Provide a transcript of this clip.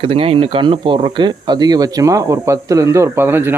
இருக்குதுங்க. இன்னும் கன்று போடுறதுக்கு அதிகபட்சமாக ஒரு 10லேருந்து ஒரு 15.